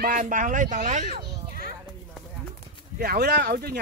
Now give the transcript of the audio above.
Ba anh ba không lấy tao lấy. Cái ổi đó, ổi trước nhà.